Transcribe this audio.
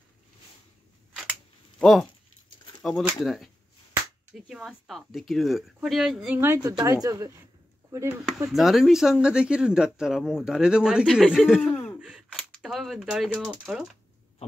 あ、戻ってない。できました。できる。これは意外と大丈夫。これ、こっち。なるみさんができるんだったらもう誰でもできるね。多分誰でも。あら？